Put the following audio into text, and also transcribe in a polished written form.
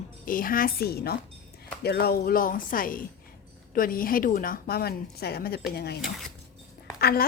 A54 เนาะ เดี๋ยวเราลองใส่ ตัวนี้ให้ดูเนาะว่ามันใส่แล้วมันจะเป็นยังไงเนาะ อันละ